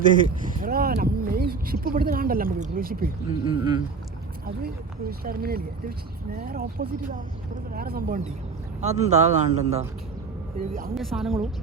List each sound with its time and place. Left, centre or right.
0.6 s speech: right
3.2 s speech: centre
4.4 s speech: right
10.9 s a woman's voice: centre